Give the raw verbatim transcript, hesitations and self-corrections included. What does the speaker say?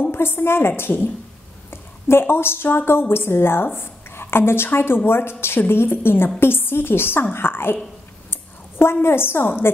Personality. They all struggle with love and try to work to live in a big city, Shanghai. Huan Le Song, the